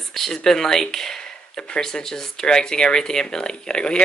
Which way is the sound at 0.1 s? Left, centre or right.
Centre.